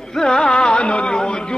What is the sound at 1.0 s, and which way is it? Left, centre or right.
Speech, centre.